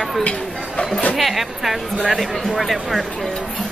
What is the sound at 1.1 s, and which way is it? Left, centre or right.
Speech, centre.